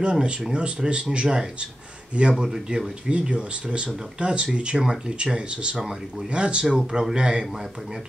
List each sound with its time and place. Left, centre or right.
0.0 s speech: centre